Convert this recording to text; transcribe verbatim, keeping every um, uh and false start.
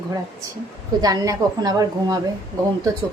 ঘোরাচ্ছি। তো জানি না কখন আবার ঘুমাবে, ঘুম তো চোখ।